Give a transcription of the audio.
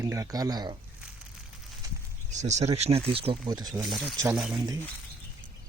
రకాల సస్యరక్షణ తీసుకోకపోతే సోదరులారా, చాలామంది.